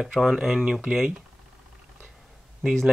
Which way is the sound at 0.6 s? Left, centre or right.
Centre.